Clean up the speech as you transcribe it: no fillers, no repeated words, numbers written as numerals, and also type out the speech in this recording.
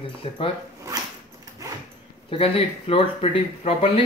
This zipper. So you can see it floats pretty properly.